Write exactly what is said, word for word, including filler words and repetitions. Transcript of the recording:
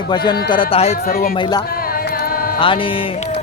भजन करत आहेत सर्व महिला आणि.